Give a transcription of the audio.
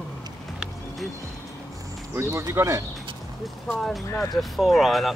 What have you got here? Just try and nudge a 4-iron up.